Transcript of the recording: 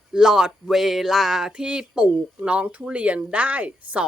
หลอดเวลาที่ปลูกน้องทุเรียนได้